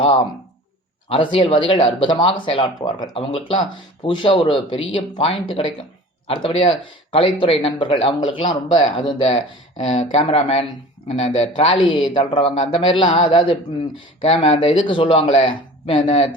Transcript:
அரசியல்வாதிகள் அற்புதமாக செயலாற்றுவார்கள். அவங்களுக்கெல்லாம் புதுசாக ஒரு பெரிய பாயிண்ட் கிடைக்கும். அடுத்தபடியாக கலைத்துறை நண்பர்கள் அவங்களுக்கெல்லாம் ரொம்ப அது இந்த கேமராமேன், அந்த ட்ராலி தள்ளுறவங்க, அந்த மாதிரிலாம், அதாவது அந்த இதுக்கு சொல்லுவாங்களே,